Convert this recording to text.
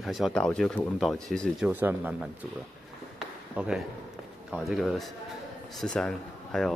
开销大，我觉得可以温饱，其实就算蛮满足了。OK，好，这个43还有。